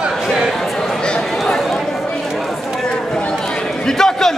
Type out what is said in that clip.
You duck under.